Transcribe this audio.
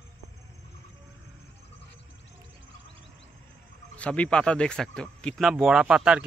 सभी पाता देख सकते हो कितना बड़ा पाता और।